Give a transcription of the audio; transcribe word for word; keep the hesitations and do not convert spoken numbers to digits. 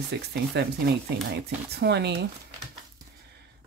sixteen, seventeen, eighteen, nineteen, twenty.